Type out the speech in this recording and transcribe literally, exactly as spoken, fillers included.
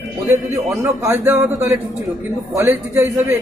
ওদের যদি অন্য কাজ দেওয়া হতো তাহলে ঠিক ছিল, কিন্তু কলেজ টিচার হিসেবে।